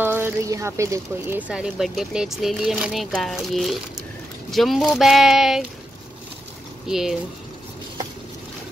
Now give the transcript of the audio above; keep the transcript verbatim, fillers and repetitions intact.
और यहाँ पे देखो, ये सारे बर्थडे प्लेट्स ले लिए मैंने, ये जंबो बैग, ये।